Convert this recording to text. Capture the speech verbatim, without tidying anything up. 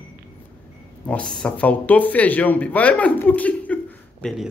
Nossa, faltou feijão. Vai mais um pouquinho. Beleza.